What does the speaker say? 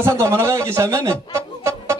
Ntomonok e Kishamene.